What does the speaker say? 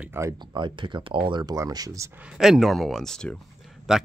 I pick up all their blemishes and normal ones too. That